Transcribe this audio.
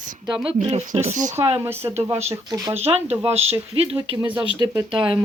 Да, ми Мірафлорес. прислухаємося до ваших побажань, до ваших відгуків. Ми завжди питаємо.